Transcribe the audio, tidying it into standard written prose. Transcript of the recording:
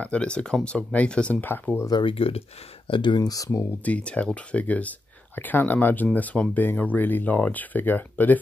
That it's a Compsognathids, and Papo are very good at doing small detailed figures. I can't imagine this one being a really large figure, but if